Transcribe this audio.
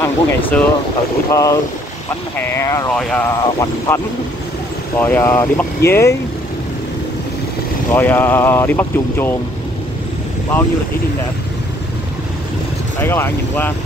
Ăn của ngày xưa, thời tuổi thơ, bánh hẹ, rồi hoành thánh, rồi đi bắt dế, rồi đi bắt chuồn chuồn, bao nhiêu là kỷ niệm đẹp. Đây các bạn nhìn qua.